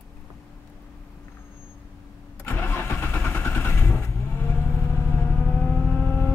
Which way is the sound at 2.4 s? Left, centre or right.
Left.